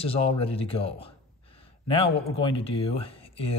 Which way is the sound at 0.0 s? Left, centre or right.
Centre.